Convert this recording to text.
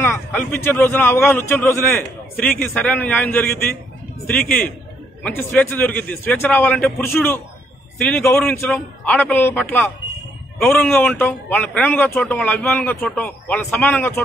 కల్పించిన రోజున, అవగాహన వచ్చిన రోజునే స్త్రీకి సరైన న్యాయం జరిగిద్ది, స్త్రీకి మంచి స్వేచ్ఛ దొరికిద్ది. స్వేచ్ఛ రావాలంటే పురుషుడు స్త్రీని గౌరవించడం, ఆడపిల్లల పట్ల గౌరవంగా ఉండటం, వాళ్ళని ప్రేమగా చూడటం, వాళ్ళ అభిమానంగా చూడటం, వాళ్ళ సమానంగా చూడటం.